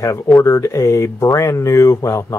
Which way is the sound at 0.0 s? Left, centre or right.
Left.